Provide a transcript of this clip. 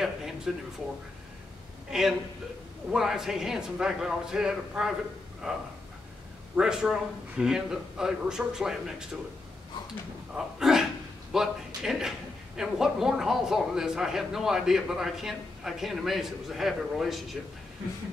At Hampden-Sydney before. And when I say handsome faculty office, it had a private restroom and a research lab next to it. And what Morton Hall thought of this, I have no idea, but I can't imagine it was a happy relationship.